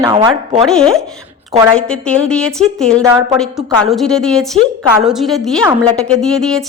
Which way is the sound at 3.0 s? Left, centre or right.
Centre.